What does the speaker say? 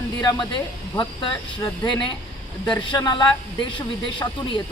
मंदिरामध्ये भक्त श्रद्धेने दर्शनाला देश विदेशातून येत.